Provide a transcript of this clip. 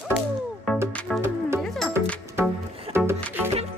ঠিক আছে।